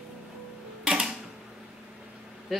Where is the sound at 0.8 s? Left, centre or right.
Centre.